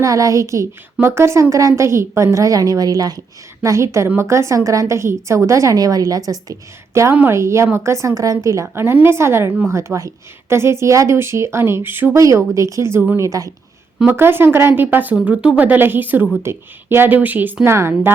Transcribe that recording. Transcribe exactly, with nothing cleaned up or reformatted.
आला आहे की मकर संक्रांत ही पंधरा जानेवारीला आहे, नाहीतर मकर संक्रांत ही चौदा जानेवारीलाच असते. त्यामुळे या मकर संक्रांतीला अनन्यसाधारण महत्त्व आहे. तसेच या दिवशी अनेक शुभ योग देखील जुळून येत आहे. मकर संक्रांतीपासून ऋतू बदलही सुरू होते. या दिवशी स्नान.